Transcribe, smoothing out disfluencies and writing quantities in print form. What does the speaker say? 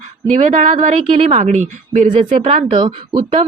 निवेदनाद्वारे केली मागणी. मिरजेचे प्रांत उत्तम.